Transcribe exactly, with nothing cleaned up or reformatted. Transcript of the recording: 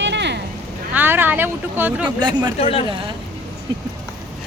ಅವ್ರು ಅಲ್ಲೇ ಊಟಕ್ಕೆ ಹೋದ್ರು. ಮಾಡ್ತಾ ಇದ್ದೀರಾ?